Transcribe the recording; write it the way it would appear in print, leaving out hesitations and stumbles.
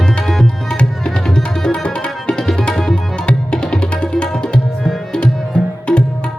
(no speech)